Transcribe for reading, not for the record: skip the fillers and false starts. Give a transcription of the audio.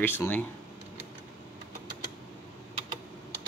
Recently.